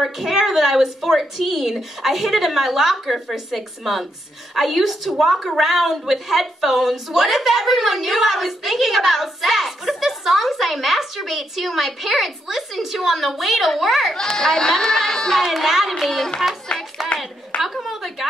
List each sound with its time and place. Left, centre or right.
0.0 s a woman's voice: centre
15.4 s a woman's voice: centre
17.0 s speech: centre
17.6 s a woman's voice: centre